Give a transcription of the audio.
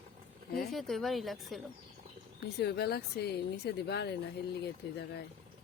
নিচে তো এবারই লাগছিল। নিচে ওইবা লাগছে, নিচে দিবা আরে না হেল লিগে তুই জায়গায়।